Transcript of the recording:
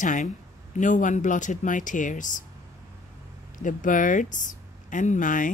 Time, no one blotted my tears. The birds and my